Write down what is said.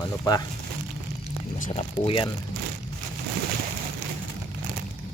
Ano pa. Masarap po yan.